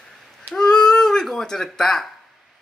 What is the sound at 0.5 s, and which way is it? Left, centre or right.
Speech, centre.